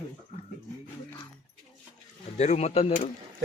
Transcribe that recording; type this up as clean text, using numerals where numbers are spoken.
తెరువు, మొత్తం తెరువు.